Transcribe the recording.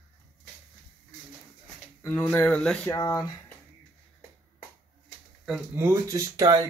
En dan even een lichtje aan. En moet je eens kijken.